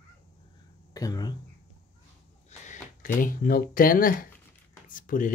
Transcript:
Camera. Okay, Note 10. Let's put it.